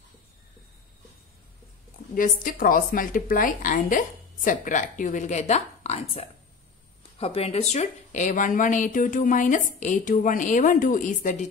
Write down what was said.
Just cross multiply and subtract. You will get the answer. Hope you understood. A11 A22 minus A21 A12 is the